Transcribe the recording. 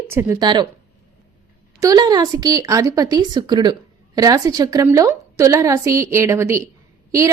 చెందుతారు. తులారాశికి అధిపతి శుక్రుడు. రాశి చక్రంలో తులారాశి ఏడవది. ఈ